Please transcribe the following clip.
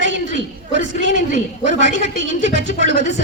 இன்றி, ஒரு ஸ்கிரீன் இன்றி, ஒரு வடிகட்டி இன்றி பெற்றுக் கொள்வது.